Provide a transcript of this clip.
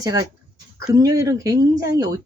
제가 금요일은 굉장히 옷